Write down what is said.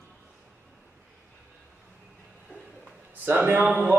سمع.